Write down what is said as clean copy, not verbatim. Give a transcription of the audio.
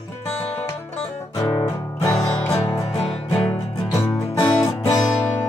(no speech)